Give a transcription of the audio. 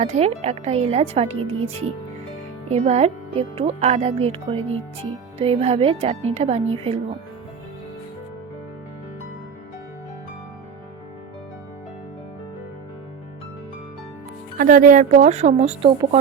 সাথে একটা এলাচ ফাটিয়ে দিয়েছি। এবার একটু আদা গ্রেট করে দিচ্ছি। তো এইভাবে চাটনিটা বানিয়ে ফেলবো। আদা দেওয়ার পর সমস্ত উপকরণ।